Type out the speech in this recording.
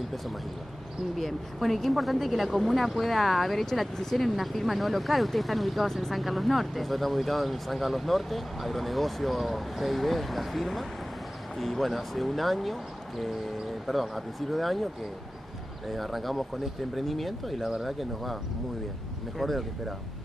Pesos más IVA. Bien. Bueno, y qué importante que la comuna pueda haber hecho la adquisición en una firma no local. Ustedes están ubicados en San Carlos Norte. Nosotros estamos ubicados en San Carlos Norte, Agronegocio GIB es la firma. Y bueno, hace un año, a principios de año que arrancamos con este emprendimiento y la verdad que nos va muy bien, mejor de lo que esperábamos.